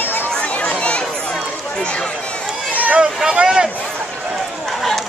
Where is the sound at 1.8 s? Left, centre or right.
Left.